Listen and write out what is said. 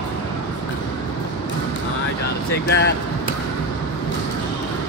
I gotta take that.